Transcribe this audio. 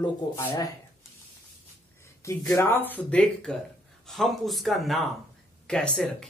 लोग को आया है कि ग्राफ देखकर हम उसका नाम कैसे रखें।